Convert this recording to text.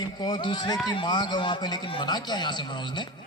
को दूसरे की मांग है वहां पे, लेकिन मना किया यहाँ से मनोज ने।